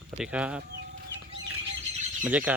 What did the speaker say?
สวัสดีครับ บรรยากาศ